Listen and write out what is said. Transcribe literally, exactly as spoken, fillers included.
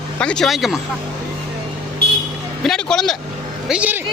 தங்கச்சி வாங்கிக்கம்மா. பின்னாடி குழந்தை. வெய்யரு.